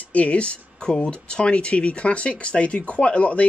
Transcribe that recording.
Is called TinyTV Classics. They do quite a lot of